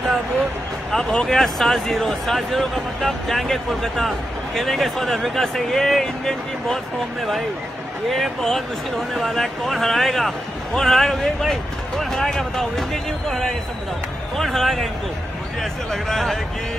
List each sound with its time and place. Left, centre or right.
0.9 s speech: centre